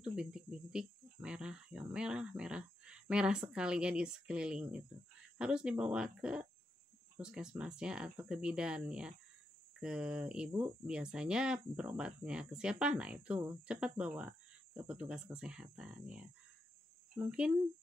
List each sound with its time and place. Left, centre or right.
0.0 s cricket: centre
5.4 s speech: centre